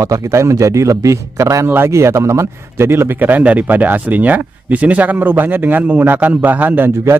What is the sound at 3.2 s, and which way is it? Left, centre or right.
Speech, right.